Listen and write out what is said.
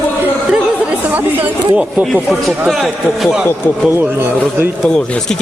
Треба зареєструватися електронно. О, положення, роздають положення. Скільки?